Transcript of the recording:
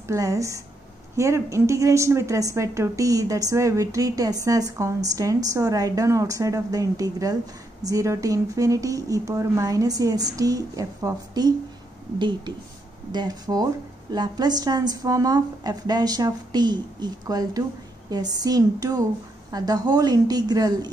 Plus here integration with respect to t, that's why we treat s as constant. So write down outside of the integral 0 to infinity e power minus st f of t dt. Therefore, Laplace transform of f dash of t equal to s into the whole integral.